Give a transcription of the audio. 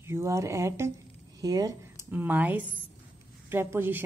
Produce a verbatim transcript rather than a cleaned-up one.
You are at here my preposition.